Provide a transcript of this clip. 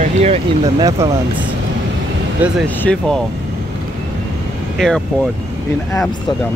Here in the Netherlands, this is Schiphol Airport in Amsterdam.